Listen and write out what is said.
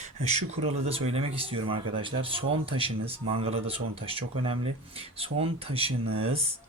Şu kuralı da söylemek istiyorum arkadaşlar. Son taşınız, mangalada son taş çok önemli. Son taşınız.